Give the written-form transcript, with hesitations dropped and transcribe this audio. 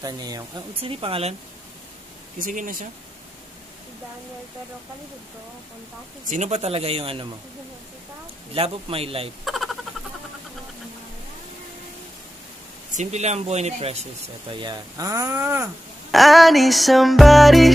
Niya yung, sino yung pangalan? Kasi na siya? Si Daniel, pero kalihod ko, kung Taki. Sino ba talaga yung ano mo? Si Taki. Love of my life. Simple lang ang buhay ni Precious. Ito, yan. Ah! I need somebody.